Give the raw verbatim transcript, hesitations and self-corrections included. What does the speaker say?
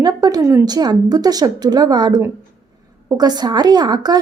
చిన్నప్పటి నుంచి అద్భుత శక్తుల వాడు. ఒకసారి ఆకాశ.